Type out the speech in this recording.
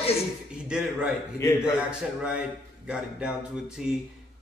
He did it right. He did the accent right. Got it down to a T.